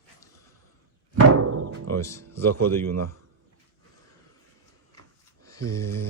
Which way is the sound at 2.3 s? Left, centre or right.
Right.